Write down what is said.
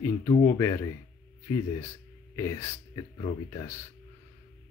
In tuo vere fides est et probitas.